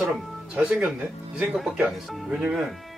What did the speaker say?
사람 잘생겼네? 이 생각밖에 안 했어. 왜냐면.